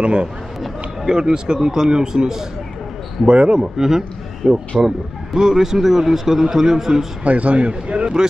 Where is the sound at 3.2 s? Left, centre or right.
Right.